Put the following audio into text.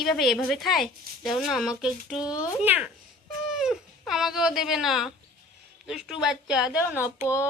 কিভাবে এভাবে খায়? দাও না আমাকে একটু। না। আমাকেও দেবে না, দুষ্টু বাচ্চা, দাও না।